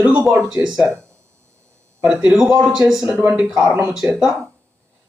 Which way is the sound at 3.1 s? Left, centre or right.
Right.